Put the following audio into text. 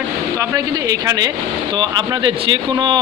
তো আপনারা কিন্তু এখানে তো আপনাদের যে কোনো